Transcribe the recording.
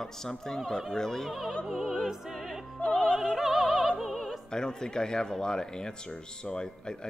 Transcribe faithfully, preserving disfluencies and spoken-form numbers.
Something, but really, I don't think I have a lot of answers. So I, I, I